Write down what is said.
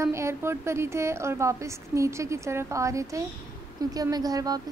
हम एयरपोर्ट पर ही थे और वापस नीचे की तरफ आ रहे थे क्योंकि हमें घर वापस।